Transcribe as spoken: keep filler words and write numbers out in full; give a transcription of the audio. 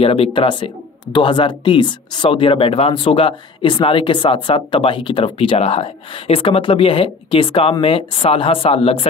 अरब एक तरह से दो हज़ार तीस सऊदी अरब एडवांस होगा, इस नारे के साथ साथ तबाही की तरफ भी जा रहा है। इसका मतलब यह है कि इस काम में साल हा साल लग।